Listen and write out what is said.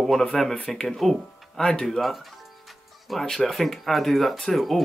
One of them and thinking, oh, I do that. Well, actually, I think I do that too. Oh,